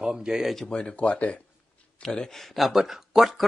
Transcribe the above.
មនិយាយអីជាមួយនឹងគាត់ទេឃើញទេតែពិតគាត់។